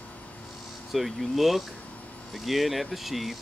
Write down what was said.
So you look again at the sheath.